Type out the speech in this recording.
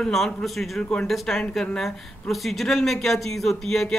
Non procedural को understand करना है। प्रोसीजरल में क्या चीज़ होती है कि